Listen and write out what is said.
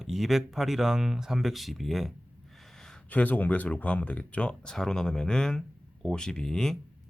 208이랑 312에 최소 공배수를 구하면 되겠죠. 4로 나누면은 52.